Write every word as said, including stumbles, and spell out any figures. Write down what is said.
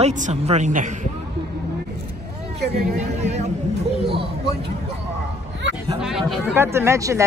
Lights, I'm running there. I forgot to mention that.